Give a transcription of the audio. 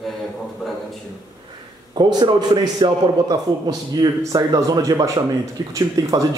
contra o Bragantino. Qual será o diferencial para o Botafogo conseguir sair da zona de rebaixamento? O que que o time tem que fazer de